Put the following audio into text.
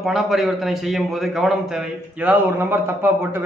பண பரிவர்த்தனை செய்யும் போது கவனம் தேவை. ஏதாவது ஒரு நம்பர் தப்பாக போட்டு.